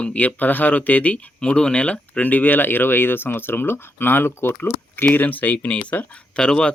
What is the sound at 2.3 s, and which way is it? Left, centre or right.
Speech, left.